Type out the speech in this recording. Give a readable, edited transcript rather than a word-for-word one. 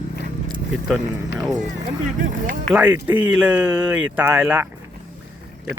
พี่ต้นโอ้ มันบีบด้วยหัว ไล่ตีเลยตายละ จะ